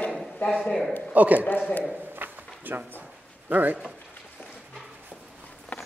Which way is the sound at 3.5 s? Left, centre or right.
Right.